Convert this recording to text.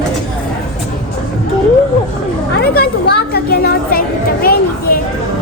Are we going to walk again outside with the rainy day?